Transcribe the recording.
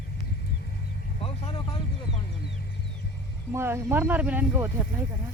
पाऊस आला काय तुझं पाणी? मरणार बी नाही गवत ह्यातलं, आहे का नाही?